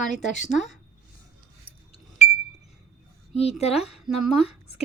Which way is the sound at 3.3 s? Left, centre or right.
Left.